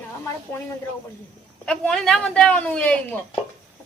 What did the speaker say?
હવે મારે પોણી મંત્રાવવું પડશે. એ પોણી ના મંદાવવાનું એ એમાં.